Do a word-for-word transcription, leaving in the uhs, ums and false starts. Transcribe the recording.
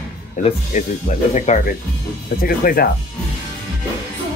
It looks, it looks like garbage. Let's check this place out.